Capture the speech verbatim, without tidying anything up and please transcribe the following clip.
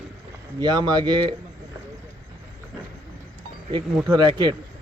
यामागे एक मोठं रॅकेट.